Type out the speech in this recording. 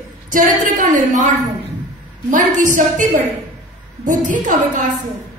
चरित्र का निर्माण हो, मन की शक्ति बढ़े, बुद्धि का विकास हो।